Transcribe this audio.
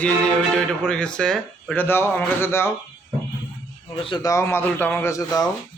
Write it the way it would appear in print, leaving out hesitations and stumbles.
যে ওইটা ওইটা পড়ে গেছে, ওইটা দাও আমার কাছে, দাও আমার কাছে, দাও মাদুলটা আমার কাছে দাও।